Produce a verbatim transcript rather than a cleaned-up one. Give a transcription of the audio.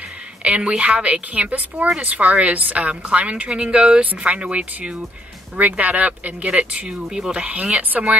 And we have a campus board as far as um, climbing training goes, and find a way to rig that up and get it to be able to hang it somewhere.